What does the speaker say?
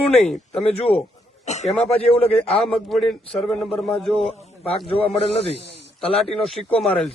નહીં, તમે જુઓ, એમાં પાછી એવું લખે, આ મગફળી સર્વે નંબરમાં જો પાક જોવા મળેલ નથી, તલાટીનો સિક્કો મારેલ.